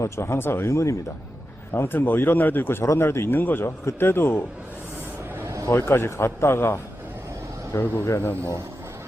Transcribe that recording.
좀 항상 의문입니다. 아무튼 뭐 이런 날도 있고 저런 날도 있는 거죠. 그때도 거기까지 갔다가 결국에는 뭐.